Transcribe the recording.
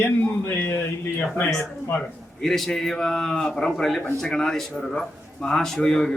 ಏನು ಇಲ್ಲಿ ಅಪ್ಪಣೆ? ವೀರಶೈವ ಪರಂಪರೆಯಲ್ಲಿ ಪಂಚಗಣಾಧೀಶ್ವರರು ಮಹಾಶಿವಯೋಗಿ.